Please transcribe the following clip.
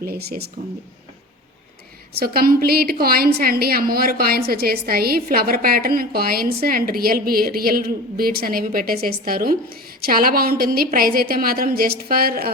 Place చేసుకోండి. So complete coins అండి, అమ్మవారి కాయిన్స్ వచ్చేస్తాయి. Flower pattern coins and real beads అనేవి పెట్టేసేస్తారు. చాలా బాగుంటుంది. ప్రైస్ అయితే మాత్రం జస్ట్ ఫర్